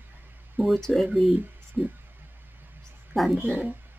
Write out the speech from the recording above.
Move to every standard.